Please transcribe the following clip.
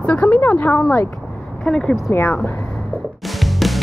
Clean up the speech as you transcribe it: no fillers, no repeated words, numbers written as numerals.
So coming downtown like kind of creeps me out.